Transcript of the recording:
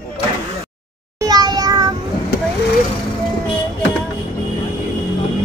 आए हम।